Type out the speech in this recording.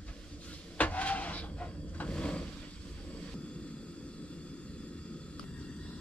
(no speech)